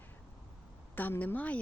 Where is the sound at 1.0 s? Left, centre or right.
Left.